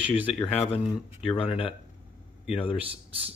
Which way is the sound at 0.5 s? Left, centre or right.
Left.